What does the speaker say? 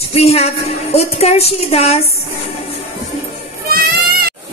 We have Utkarshi Das.